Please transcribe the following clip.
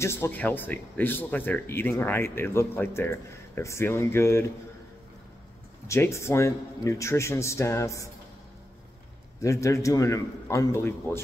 Just look healthy. They just look like they're eating right. They look like they're feeling good. Jake Flint, nutrition staff, they're doing an unbelievable